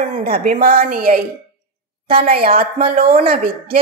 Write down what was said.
అభిమాని అయి తన ఆత్మలోన విద్య.